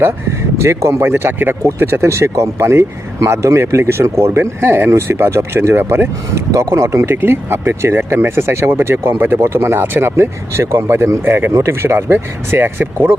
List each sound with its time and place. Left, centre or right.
0.6 s speech: right